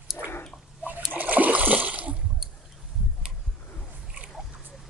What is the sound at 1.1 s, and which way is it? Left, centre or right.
Splash, right.